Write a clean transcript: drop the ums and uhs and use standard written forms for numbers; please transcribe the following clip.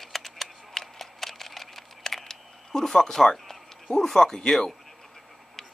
Who the fuck is Hart? Who the fuck are you?